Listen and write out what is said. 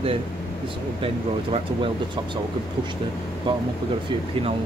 This little bend right, I've had to weld the top so I can push the bottom up. I've got a few pinholes.